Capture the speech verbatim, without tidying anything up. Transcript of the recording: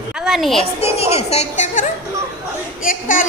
ખાવાની હે. મસ્તીની હે, સાઈડ ખરો એક તારી.